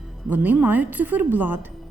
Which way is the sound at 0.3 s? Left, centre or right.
Right.